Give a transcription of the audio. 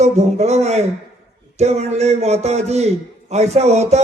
तो भुंकला नाही. ते म्हणले, "माताजी, ऐसा होता."